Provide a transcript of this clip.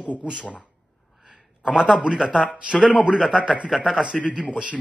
Ko k'u sɔnna. A ma taa boli ka taa, Choguel ma boli ka taa Kati ka taa ka CV di mɔgɔ si.